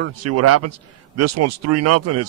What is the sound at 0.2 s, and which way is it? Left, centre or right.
A man's voice, right.